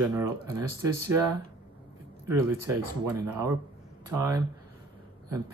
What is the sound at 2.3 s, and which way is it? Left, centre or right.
Speech, centre.